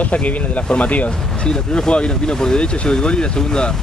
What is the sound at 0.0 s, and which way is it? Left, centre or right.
Speech, left.